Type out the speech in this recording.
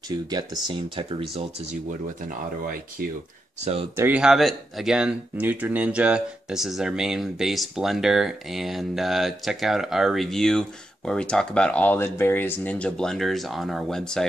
to get the same type of results as you would with an AutoIQ. So there you have it. Again, NutriNinja. This is their main base blender, and check out our review where we talk about all the various Ninja blenders on our website.